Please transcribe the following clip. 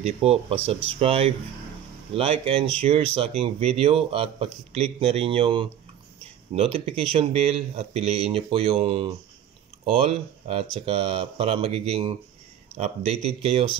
Po pa-subscribe, like and share sa aking video at paki-click na rin yung notification bell at piliin nyo po yung all at saka para magiging updated kayo sa